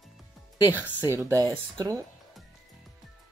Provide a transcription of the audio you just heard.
Terceiro destro.